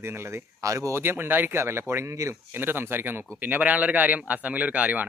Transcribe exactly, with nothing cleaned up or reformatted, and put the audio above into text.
എന്നുള്ളത്. ആ ഒരു ബോധ്യം ഉണ്ടായിരിക്കുക വല്ലപ്പോഴെങ്കിലും, എന്നിട്ട് സംസാരിക്കാൻ നോക്കൂ. പിന്നെ പറയാനുള്ള ഒരു കാര്യം അസമിലെ ഒരു കാര്യമാണ്.